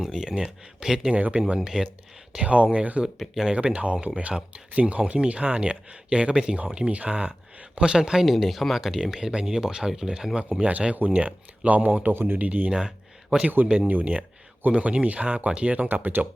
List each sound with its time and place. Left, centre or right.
0.0 s speech: centre
1.1 s speech: right
1.5 s speech: centre
2.4 s speech: right
3.2 s speech: centre
3.6 s speech: right
8.2 s speech: centre
9.0 s speech: centre
10.6 s speech: right
12.1 s speech: right
12.4 s speech: right
15.9 s speech: right